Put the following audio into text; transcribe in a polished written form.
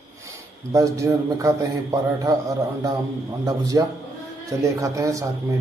बस डिनर में खाते हैं पराठा और अंडा भुजिया। चलिए खाते हैं साथ में।